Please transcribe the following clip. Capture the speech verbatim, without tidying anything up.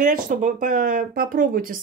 Чтобы попробуйте.